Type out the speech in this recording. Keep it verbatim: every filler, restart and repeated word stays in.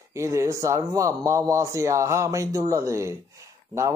இது சர்வ அமாவாசையாக அமைந்துள்ளது. நவ.